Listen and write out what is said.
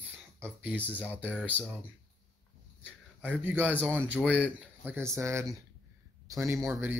of pieces out there. So I hope you guys all enjoy it. Like I said, plenty more videos.